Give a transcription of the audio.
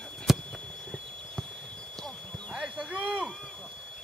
Allez, ça joue.